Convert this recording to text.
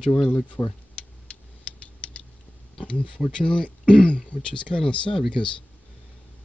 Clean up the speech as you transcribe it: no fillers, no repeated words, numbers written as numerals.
You want to look for. Unfortunately, which is kind of sad because